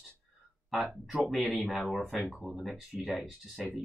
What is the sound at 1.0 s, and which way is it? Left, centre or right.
Speech, centre.